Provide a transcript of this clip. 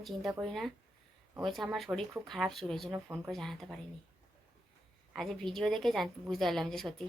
চিন্তা করি না। ও বলছে আমার শরীর খুব খারাপ ছিল, ওই জন্য ফোন করে জানাতে পারিনি। আজ ভিডিও দেখে বুঝতে পারলাম যে সত্যি।